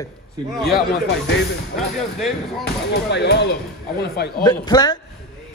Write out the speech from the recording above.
Yeah, I want to fight David. Not just David. I want to fight all of them. I want to fight all of them. Plant?